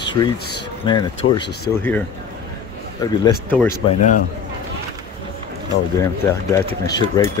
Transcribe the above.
Streets, man, the tourists are still here. Gotta be less tourists by now. Oh damn, that guy taking a shit right